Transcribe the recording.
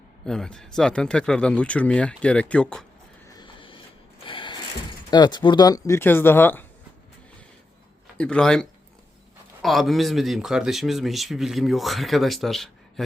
Evet. Zaten tekrardan da uçurmaya gerek yok. Evet, buradan bir kez daha İbrahim abimiz mi diyeyim, kardeşimiz mi, hiçbir bilgim yok arkadaşlar. Ya.